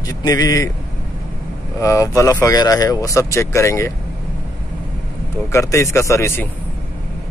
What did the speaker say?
जितनी भी बल्ब वगैरह है वो सब चेक करेंगे। तो करते इसका सर्विसिंग।